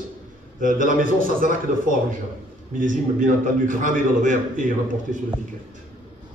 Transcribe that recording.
De la maison Sazerac de Forge, millésime bien entendu gravé dans le verre et reporté sur l'étiquette.